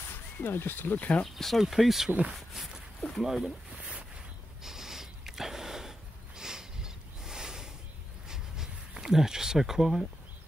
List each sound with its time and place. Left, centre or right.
0.4 s speech: left
0.9 s speech: left
1.3 s speech: centre
2.0 s speech: right
2.3 s speech: centre
4.6 s a sound: centre